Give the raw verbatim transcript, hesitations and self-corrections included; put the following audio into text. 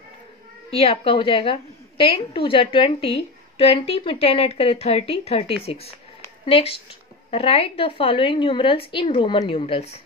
ये आपका हो जाएगा टेन टू जा ट्वेंटी, ट्वेंटी में टेन ऐड करें thirty, thirty six. Next, write the following numerals in Roman numerals.